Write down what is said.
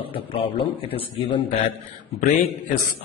Of the problem, it is given that brake is